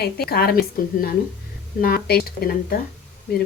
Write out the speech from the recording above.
అయితే కారం వేసుకుంటున్నాను, నా టేస్ట్ తగినంత. మీరు.